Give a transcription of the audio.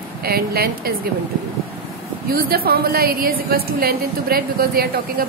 and length is given to you. Use the formula area is equals to length into breadth because they are talking about